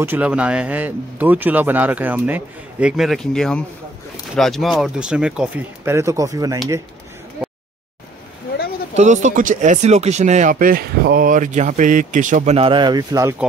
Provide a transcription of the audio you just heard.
दो चूल्हा बनाया है, दो चूल्हा बना रखा है हमने। एक में रखेंगे हम राजमा और दूसरे में कॉफ़ी। पहले तो कॉफ़ी बनाएंगे। तो दोस्तों कुछ ऐसी लोकेशन है यहाँ पे, और यहाँ पे केशव बना रहा है अभी फ़िलहाल।